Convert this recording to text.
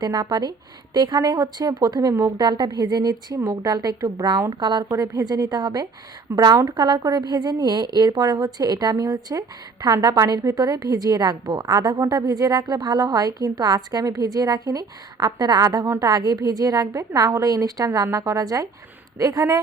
না পারি। তো এখানে হচ্ছে প্রথমে মুগ ডালটা ভেজে নিচ্ছি। মুগ ডালটা একটু ব্রাউন কালার করে ভেজে নিতে হবে। ব্রাউন কালার করে ভেজে নিয়ে এরপরে হচ্ছে এটা আমি হচ্ছে ঠান্ডা পানির ভিতরে ভিজিয়ে রাখবো। আধা ঘন্টা ভিজিয়ে রাখলে ভালো হয়, কিন্তু আজকে আমি ভিজিয়ে রাখিনি। আপনারা আধা ঘন্টা আগে ভিজিয়ে রাখবেন, না হলে ইনস্ট্যান্ট রান্না করা যায়। এখানে।